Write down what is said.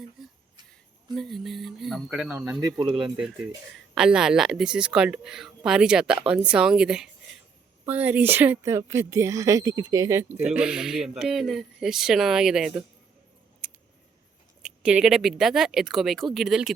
ನಮ್ಮ ಕಡೆ ನಾವು ನಂದಿ ಪೂಲುಗಳಂತ ಹೇಳ್ತೀವಿ. ಅಲ್ಲ ಅಲ್ಲ, this is called ಪಾರಿಜಾತ. ಒಂದು ಸಾಂಗ್ ಇದೆ, ಪಾರಿಜಾತ ಪದ್ಯ ಹಾಡಿದೆ ಅಂತ. ತೆಲುಗಲ್ಲಿ ನಂದಿ ಅಂತ. ಎಷ್ಟು ಚೆನ್ನಾಗಿದೆ ಇದು. ಕೆಳಗಡೆ ಬಿದ್ದಾಗ ಎತ್ಕೋಬೇಕು, ಗಿಡದಲ್ಲಿ.